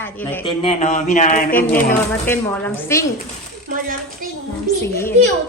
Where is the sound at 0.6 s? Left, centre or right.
Centre.